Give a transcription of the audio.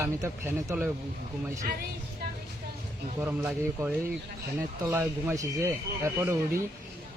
আমি তো ফ্যানের তলায় ঘুমাইছি, গরম লাগে করে ফ্যানের তলায় ঘুমাইছি যে, তারপরে উড়ি।